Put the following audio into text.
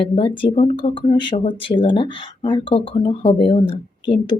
রাখবা, জীবন কখনো সহজ ছিল না, আর কখনো হবেও না। কিন্তু।